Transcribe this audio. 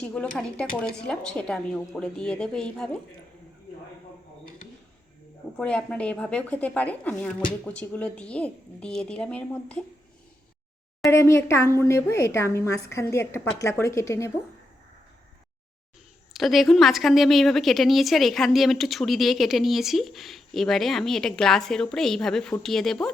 কুচিগুলো খানিকটা করেছিলাম সেটা আমি উপরে দিয়ে দেবো এইভাবে। উপরে আপনারা এভাবেও খেতে পারেন। আমি আঙুরের কুচিগুলো দিয়ে দিয়ে দিলাম এর মধ্যে। এবারে আমি একটা আঙুর নেব, এটা আমি মাঝখান দিয়ে একটা পাতলা করে কেটে নেব। তো দেখুন মাঝখান দিয়ে আমি এইভাবে কেটে নিয়েছি, আর এখান দিয়ে আমি একটু ছুরি দিয়ে কেটে নিয়েছি। এবারে আমি এটা গ্লাসের উপরে এইভাবে ফুটিয়ে দেব।